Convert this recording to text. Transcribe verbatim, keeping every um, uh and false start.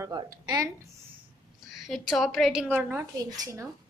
Forgot. And it's operating or not, we'll see now.